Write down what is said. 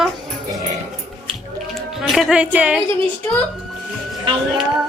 খেতে হয়েছে? মিষ্টু।